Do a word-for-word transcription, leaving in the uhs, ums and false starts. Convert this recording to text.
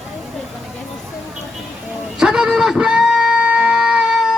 স্বাধীনতা দিবস।